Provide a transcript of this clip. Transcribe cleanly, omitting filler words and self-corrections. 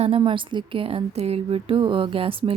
ಸ್ನಾನ ಮಾಡಿಸ್ಲಿಕ್ಕೆ ಅಂತ ಹೇಳ್ಬಿಟ್ಟು ಗ್ಯಾಸ್ ಮೇಲೆ.